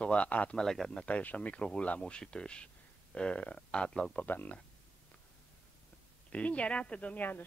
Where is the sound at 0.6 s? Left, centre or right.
Centre.